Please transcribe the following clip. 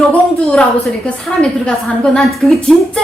인어공주라고서 그 사람이 들어가서 하는 거 난 그게 진짜.